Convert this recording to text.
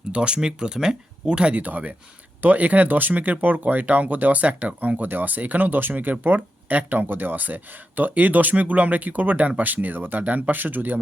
দশমিক প্রথমে উঠাই দিতে হবে। তো এখানে দশমিকের পর কয়টা অঙ্ক দেওয়া আছে? একটা অঙ্ক দেওয়া আছে। এখানেও দশমিকের পর একটা অঙ্ক দেওয়া আছে। তো এই দশমিকগুলো আমরা কি করব? ডান পাশে নিয়ে যাবো। তার ডান পাশে যদি আমরা